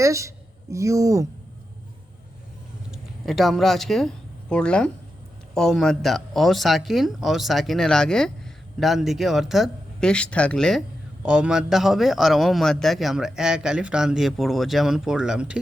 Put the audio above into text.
পেশ ইউ. এটা আমরা আজকে পড়লাম অ মাদ্দা। অ সাকিন, অ সাকিনের আগে ডান দিকে অর্থাৎ পেশ থাকলে অ মাদ্দা হবে, আর অ মাদ্দাকে আমরা এক আলিফ টান দিয়ে পড়বো, যেমন পড়লাম, ঠিক।